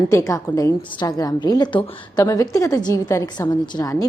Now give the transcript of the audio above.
అంతేకాకుండా ఇన్స్టాగ్రామ్ రీళ్లతో తమ వ్యక్తిగత జీవితానికి సంబంధించిన అన్ని